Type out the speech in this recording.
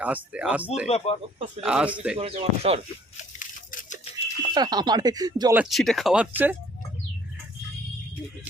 আস্তে আস্তে ব্যাপার। আস্তে। আমার জলের ছিটে খাওয়াচ্ছে।